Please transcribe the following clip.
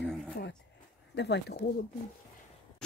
Вот. Давай, то холодно.